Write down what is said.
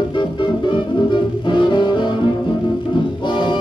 (no speech)